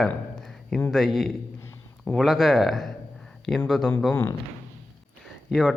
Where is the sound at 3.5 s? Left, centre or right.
Left.